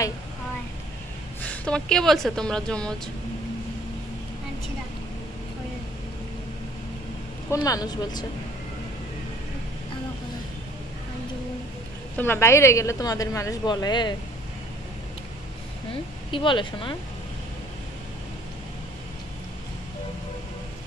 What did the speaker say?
হয়। তোমার কে বলছে তোমরা যমজ? কোন মানুষ বলছে? তোমরা বাইরে গেলে তোমাদের মানুষ বলে? কি বলে শোনা?